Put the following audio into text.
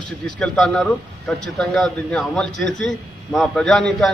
తీసుకెళ్తా అన్నారు. ఖచ్చితంగా దీన్ని అమలు చేసి మా ప్రజానీకానికి.